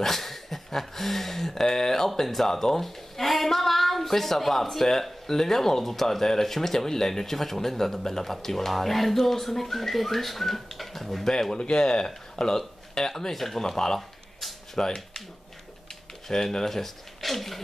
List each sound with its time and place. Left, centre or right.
0.0 s a sound: centre
2.2 s a woman's voice: centre
11.5 s speech: left
16.3 s speech: centre